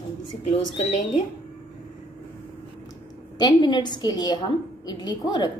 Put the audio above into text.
इसे क्लोज कर लेंगे। 10 मिनट्स के लिए हम इडली को रख।